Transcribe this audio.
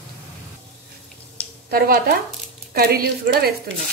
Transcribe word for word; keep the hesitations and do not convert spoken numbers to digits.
తర్వాత curry leaves కూడా వేస్తున్నా.